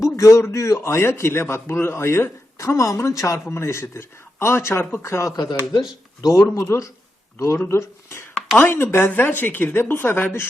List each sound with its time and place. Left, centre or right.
0.0 s a man's voice: left
2.6 s speech: left
3.5 s a man's voice: left
6.2 s speech: left
7.7 s a man's voice: left
8.5 s speech: left